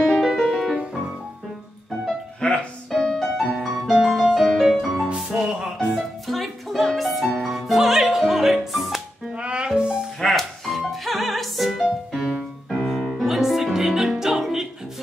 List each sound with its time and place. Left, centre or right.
0.2 s music: centre
2.4 s music: centre
2.9 s music: centre
5.0 s music: centre
6.2 s music: centre
9.4 s music: right
10.2 s music: centre